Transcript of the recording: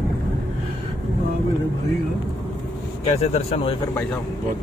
वाह मेरे भाई। कैसे दर्शन हुए फिर भाई साहब? बहुत।